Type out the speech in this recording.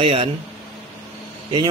Ayan. Yan.